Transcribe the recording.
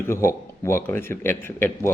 คือ 6 บวกกับ 11 11 บวก